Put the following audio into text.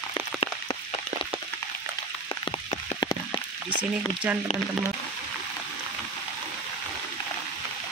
Nah, di sini hujan teman-teman.